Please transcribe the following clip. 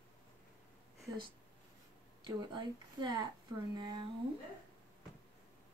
Just do it like that for now.